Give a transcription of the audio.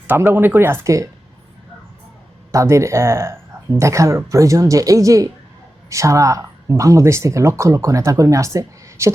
তো আমরা মনে করি আজকে তাদের দেখার প্রয়োজন যে এই যে সারা বাংলাদেশ থেকে লক্ষ লক্ষ নেতাকর্মী আসছে, সেটা।